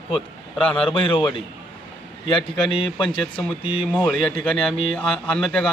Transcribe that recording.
खोत, राहणार भैरववाडी. या ठिकाणी पंचायत समिती मोहोळ या ठिकाणी आम्ही अन्नत्याग.